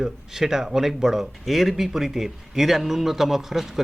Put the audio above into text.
সেটা অনেক বড়। এর বিপরীতে ইরান ন্যূনতম খরচ করে।